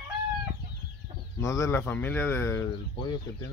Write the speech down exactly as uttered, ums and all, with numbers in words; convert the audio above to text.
No es de la familia del pollo que tiene.